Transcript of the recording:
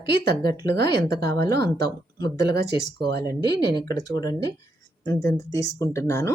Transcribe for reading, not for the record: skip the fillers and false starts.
తగ్గట్లుగా ఎంత కావాలో అంత ముద్దలుగా చేసుకోవాలండి. నేను ఇక్కడ చూడండి ఇంత తీసుకుంటున్నాను.